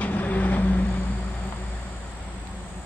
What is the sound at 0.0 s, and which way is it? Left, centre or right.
Vehicle, left.